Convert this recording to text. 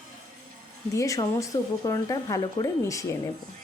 দিয়ে সমস্ত উপকরণটা ভালো করে মিশিয়ে নেব।